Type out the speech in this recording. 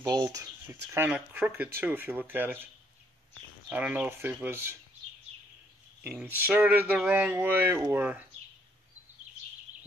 Bolt. It's kind of crooked too if you look at it. I don't know if it was inserted the wrong way or